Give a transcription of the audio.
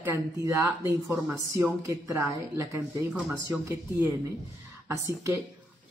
Cantidad de información que trae, la cantidad de información que tiene. Así que